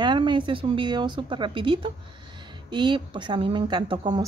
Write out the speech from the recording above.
Este es un video súper rapidito y pues a mí me encantó cómo